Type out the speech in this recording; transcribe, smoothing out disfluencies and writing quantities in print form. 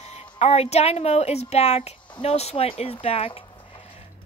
Alright, Dynamo is back. No Sweat is back.